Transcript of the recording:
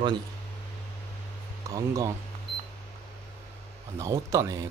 らにガンガン。あ、治ったね。